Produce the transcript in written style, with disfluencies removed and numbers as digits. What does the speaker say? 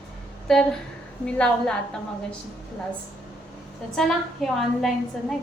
तर मी लावला आता मगाशी क्लास. तर चला, हे ऑनलाईनचं नाही.